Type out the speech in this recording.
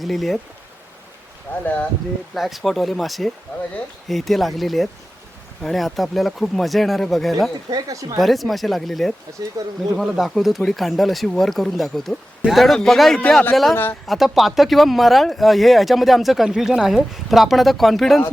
लागलेली आहेत, जे ब्लॅक स्पॉटवाले मासे हे इथे लागलेले आहेत आणि आता आपल्याला खूप मजा येणार आहे बघायला. बरेच मासे लागलेले आहेत. मी तुम्हाला दाखवतो, थोडी कांडाल अशी वर करून दाखवतो. मित्रांनो, बघा, इथे आपल्याला आता पातं किंवा मराळ हे याच्यामध्ये आमचं कन्फ्युजन आहे, तर आपण आता कॉन्फिडन्स.